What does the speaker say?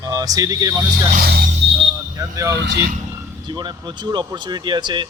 সেই দিকে মানুষকে এখন ধ্যান দেওয়া উচিত। জীবনে প্রচুর অপরচুনিটি আছে।